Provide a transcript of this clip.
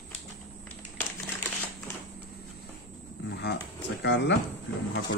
Vamos a sacarla, vamos a colocar.